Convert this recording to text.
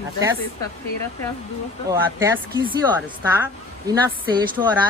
Até sexta-feira até as 2 da tarde. Ó, até as 15 horas, tá? E na sexta, o horário.